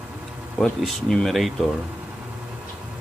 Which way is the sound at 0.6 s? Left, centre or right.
Centre.